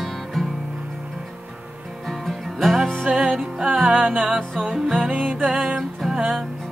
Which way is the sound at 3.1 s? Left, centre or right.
Right.